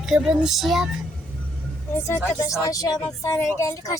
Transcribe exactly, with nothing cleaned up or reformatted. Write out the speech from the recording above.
Kapanışı yap. Evet arkadaşlar, şu an hastaneye geldik.